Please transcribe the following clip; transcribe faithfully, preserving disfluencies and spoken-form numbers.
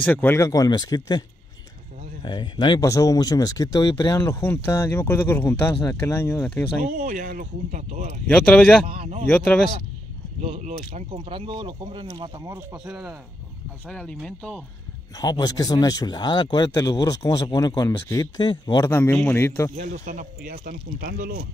Se cuelgan con el mezquite. Eh, el año pasado hubo mucho mezquite, oye, pero ya no lo juntan. Yo me acuerdo que lo juntaban en aquel año, en aquellos años. No, ya lo junta toda la gente. ¿Y otra vez ya? No, ¿Y otra vez? Lo, lo están comprando, lo compran en Matamoros para hacer, hacer alimento. No, pues que es una chulada, acuérdate los burros cómo se ponen con el mezquite, gordan bien sí, bonito. Ya lo están, ya están juntándolo.